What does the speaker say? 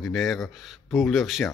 Pour leurs chiens.